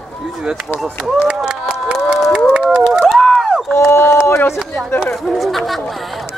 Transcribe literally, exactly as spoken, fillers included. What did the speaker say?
유주 외투 벗었어. 오, 여신님들.